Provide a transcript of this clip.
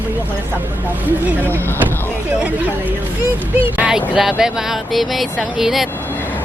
Kaya sabi ko dami ng dalawa. Eh, ito pala yun. Ay, grabe mga teammates, ang init.